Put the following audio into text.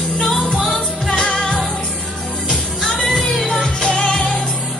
No one's around. I believe I can.